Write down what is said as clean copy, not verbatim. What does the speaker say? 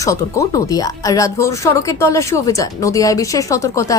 সতর্ক নদিয়া। রাতভর সড়কের তল্লাশি অভিযান। নদিয়ায় বিশেষ সতর্কতা।